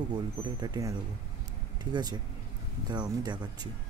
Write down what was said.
গোল করে এটা টেনে দেবো, ঠিক আছে? দাঁড়াও আমি দেখাচ্ছি।